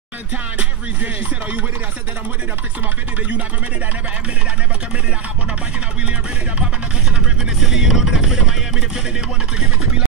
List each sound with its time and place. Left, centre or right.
0.6 s music: right
7.6 s music: centre